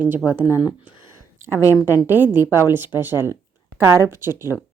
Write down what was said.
చూపించబోతున్నాను. అవేమిటంటే దీపావళి స్పెషల్ కారపు చెట్లు.